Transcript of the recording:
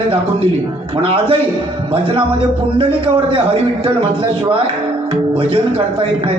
दाखवून दिली. म्हणून आजही भजनामध्ये पुंडलिकावर ते हरिविठ्ठल म्हटल्याशिवाय भजन करता येत नाही.